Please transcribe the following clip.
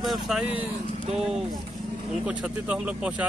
व्यवसायी तो उनको क्षति तो हम लोग पहुंचा।